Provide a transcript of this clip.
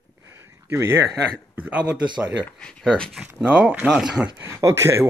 Give me here. How about this side here? Here. No, not. Okay.